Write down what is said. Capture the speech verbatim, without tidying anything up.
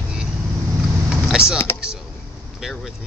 I suck, so bear with me.